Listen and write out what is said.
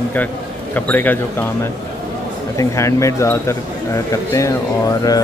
इनका कपड़े का जो काम है, I think handmade ज़्यादातर करते हैं और।